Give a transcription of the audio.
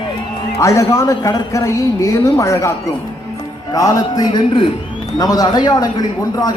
அழகான கடற்கரையை மேலும் அழகாக்கும். காலத்தை வென்று நமது அடையாளங்களில் ஒன்றாக.